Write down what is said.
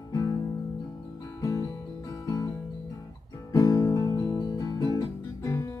(no speech)